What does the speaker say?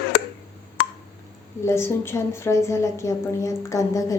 लसूण छान फ्राय झाला की आपण यात कांदा घालू.